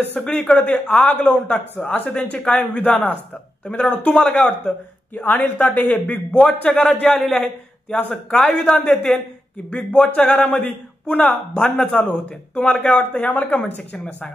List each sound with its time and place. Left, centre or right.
0.1 s speech: left
5.1 s a man's voice: left
11.5 s speech: left